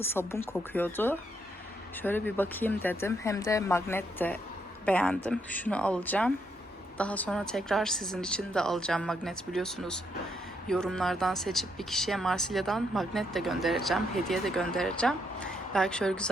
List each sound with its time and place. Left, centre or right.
0.0 s speech: centre